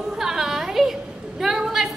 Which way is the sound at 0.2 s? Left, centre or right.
Centre.